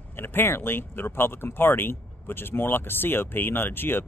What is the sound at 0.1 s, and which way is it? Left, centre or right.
Speech, left.